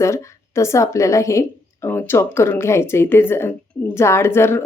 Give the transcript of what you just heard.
तसं आपल्याला हे चॉप करून घ्यायचं आहे. ते जाड जर.